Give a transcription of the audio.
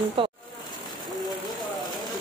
Po.